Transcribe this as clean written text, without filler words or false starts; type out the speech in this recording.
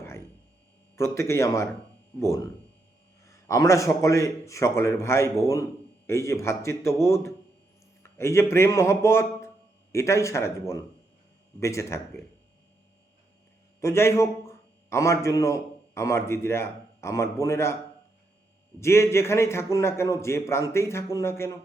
ভাই, প্রত্যেকেই আমার বোন। আমরা সকলে সকলের ভাই বোন। এই যে ভ্রাতৃত্ববোধ, এই যে প্রেম মহব্বত, এটাই সারা জীবন বেঁচে থাকবে। তো যাই হোক, আমার জন্য আমার দিদিরা, আমার বোনেরা, যে যেখানেই থাকুন না কেন, যে প্রান্তেই থাকুন না কেন।